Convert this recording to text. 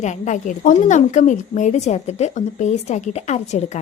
രണ്ടാക്കി എടുത്തു. ഒന്ന് നമുക്ക് മിൽക്ക് മെയ്ഡ് ചേർത്തിട്ട് ഒന്ന് പേസ്റ്റ് ആക്കിയിട്ട് അരച്ചെടുക്കാം.